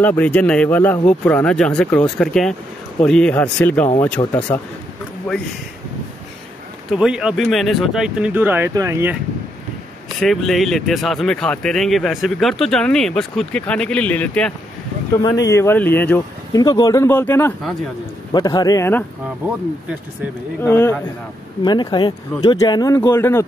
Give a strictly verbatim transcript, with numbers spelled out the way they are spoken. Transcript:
Bridge है नए वाला, वो पुराना जहाँ से क्रॉस करके आए, और ये हरसिल गांव है छोटा सा। वही तो भाई अभी मैंने सोचा इतनी दूर आए तो आई हैं, सेब ले ही लेते हैं, साथ में खाते रहेंगे। वैसे भी घर तो जाना नहीं है, बस खुद के खाने के लिए ले लेते हैं। तो मैंने ये वाले लिए हैं, जो इनको गोल्डन बोलते हैं ना। हाँ जी हाँ जी हाँ जी। बट हरे हैं ना। हाँ बहुत टेस्टी सेब है, एक दाना खा लेना आप। मैंने खाए हैं जो जेन्युइन गोल्डन होते।